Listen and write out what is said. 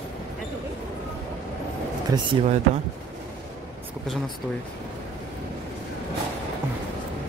Красивая, да? Сколько же она стоит?